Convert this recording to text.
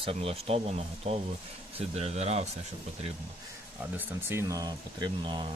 Все налаштовано, готово, всі драйвера, все, що потрібно. А дистанційно потрібно.